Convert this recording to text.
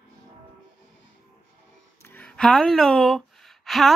Hallo.